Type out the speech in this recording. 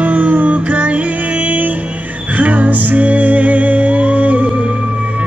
लुकाई हाँसे।